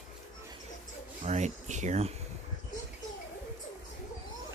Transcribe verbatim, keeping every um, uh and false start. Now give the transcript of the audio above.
Right here.